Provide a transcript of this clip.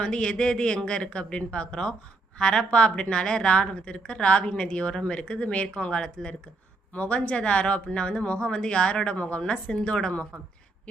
வந்து எது எது எங்கே இருக்குது அப்படின்னு பார்க்குறோம். ஹரப்பா அப்படின்னாலே ராணுவத்திற்கு ராவி நதியோரம் இருக்குது, இது மேற்கு வங்காளத்தில் இருக்குது. மொகஞ்சதாரோ அப்படின்னா வந்து முகம் வந்து யாரோட முகம்னா சிந்தோட முகம்.